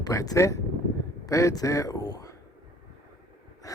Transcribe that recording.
ПЦ, ПЦУ.